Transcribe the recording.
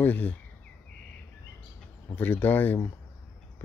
Вреда им.